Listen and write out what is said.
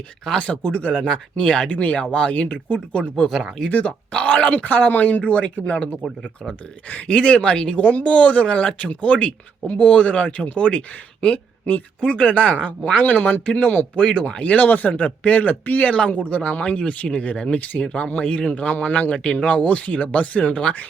காசை கொடுக்கலன்னா நீ அடிமையாவா என்று கூட்டு கொண்டு போகிறான். இதுதான் காலம் காலமாக இன்று வரைக்கும் நடந்து கொண்டிருக்கிறது. இதே மாதிரி இன்னைக்கு 9.5 லட்சம் கோடி, 9.5 லட்சம் கோடி நீ கொடுக்கலன்னா வாங்கினமான்னு தின்னவன் போயிடுவான். இலவசன்ற பேரில் பிஎல்லாம் கொடுக்குறான், வாங்கி வச்சுன்னுக்கிறேன். மிக்சின்றான், மயிருன்றான், மண்ணாங்கட்டின்றான், ஓசியில் பஸ்ஸுன்றான்.